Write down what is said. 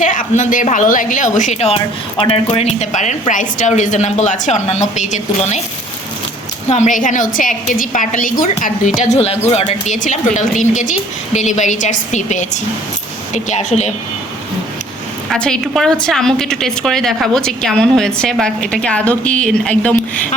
আপনাদের ভালো লাগলে অবশ্যই এটা অর্ডার করে নিতে পারেন। প্রাইসটাও রিজনেবল আছে অন্যান্য পেজের তুলনায়। তো আমরা এখানে হচ্ছে 1 কেজি পাটালি গুড় আর 2টা ঝোলা গুড় অর্ডার দিয়েছিলাম, total 3 KG, delivery charge free পেয়েছি। এটা কি আসলে? আচ্ছা, একটু পরে হচ্ছে আম্মুকে একটু টেস্ট করে দেখাবো যে কেমন হয়েছে বা এটা কি আদৌ কি একদম।